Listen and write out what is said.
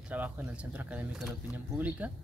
Trabajo en el Centro Académico de Opinión Pública.